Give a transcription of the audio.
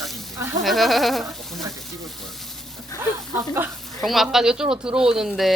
딱인데. 아까 혼날 때 찍을 걸. 정말 아까 이쪽으로 들어오는데.